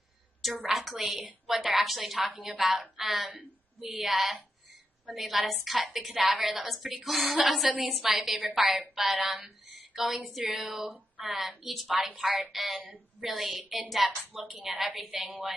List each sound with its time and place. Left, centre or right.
0.4 s a woman's voice: centre
3.3 s a woman's voice: right
4.1 s a woman's voice: centre
14.6 s a woman's voice: centre
15.0 s a woman's voice: right